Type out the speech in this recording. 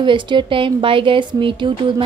Waste your time. Bye guys, meet you to my